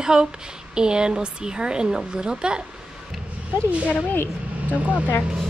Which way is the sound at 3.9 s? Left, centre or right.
Left.